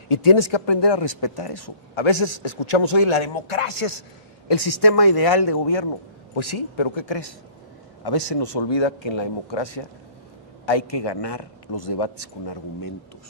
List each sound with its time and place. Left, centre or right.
0.1 s speech: left
4.5 s a man's voice: left